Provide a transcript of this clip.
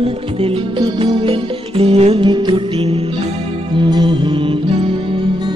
තෙල් තුඩුවෙන් ලියමි තුටින්.